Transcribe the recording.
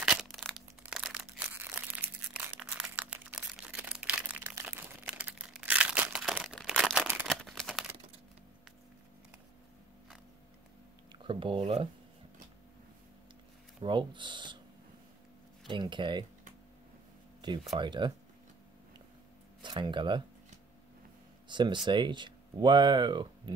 Crabrawler, Ralts, Inkay, Dewpider, Tangela, Simisage, whoa!